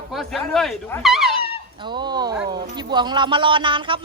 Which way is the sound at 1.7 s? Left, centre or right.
Centre.